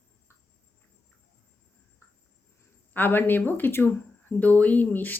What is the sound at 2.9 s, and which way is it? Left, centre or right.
Speech, left.